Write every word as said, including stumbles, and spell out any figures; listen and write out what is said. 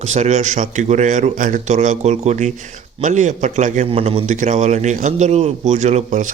ఒకసారిగా షాక్కి గురయ్యారు. ఆయన త్వరగా కోలుకొని మళ్ళీ ఎప్పట్లాగే మన ముందుకు రావాలని అందరూ పూజలు.